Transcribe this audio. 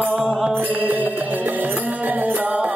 Hare.